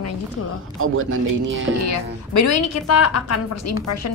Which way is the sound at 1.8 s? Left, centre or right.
Left.